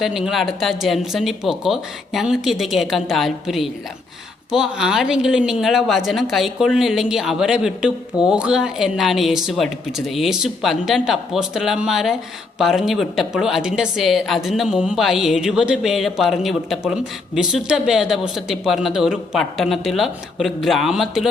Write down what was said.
നിങ്ങൾ അടുത്ത ജംഗ്ഷനിൽ പോക്കോ, ഞങ്ങൾക്കിത് കേൾക്കാൻ താല്പര്യമില്ല. അപ്പോൾ ആരെങ്കിലും നിങ്ങളെ വചനം കൈക്കൊള്ളുന്നില്ലെങ്കിൽ അവരെ വിട്ടു പോകുക എന്നാണ് യേശു പഠിപ്പിച്ചത്. യേശു 12 അപ്പോസ്തലന്മാരെ പറഞ്ഞു വിട്ടപ്പോഴും അതിന് മുമ്പായി 70 പേരെ പറഞ്ഞു വിട്ടപ്പോഴും വിശുദ്ധ വേദപുസ്തകത്തിൽ പറഞ്ഞത് ഒരു പട്ടണത്തിലോ ഒരു ഗ്രാമത്തിലോ.